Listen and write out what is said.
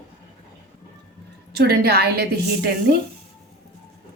చూడండి, ఆయిల్ అయితే హీట్ అయింది.